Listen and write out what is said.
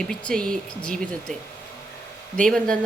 ലഭിച്ച ഈ ജീവിതത്തെ ദൈവം തന്ന.